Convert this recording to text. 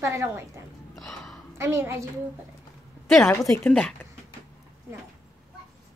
But I don't like them. I mean, I do, but Then I will take them back. No.